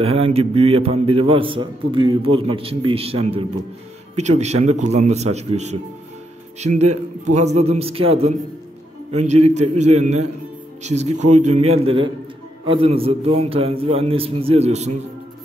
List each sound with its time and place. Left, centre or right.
0.0 s a man's voice: right